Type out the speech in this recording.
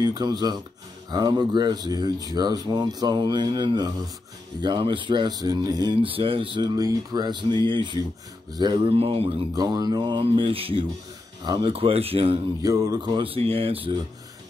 Comes up. I'm aggressive, just one thought ain't enough. You got me stressing, incessantly pressing the issue. 'Cause every moment going on, miss you. I'm the question, you're of course the answer.